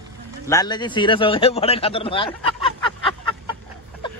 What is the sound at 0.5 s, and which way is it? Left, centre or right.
A man's voice, centre.